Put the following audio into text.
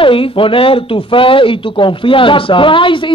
Poner tu fe y tu confianza that Christ.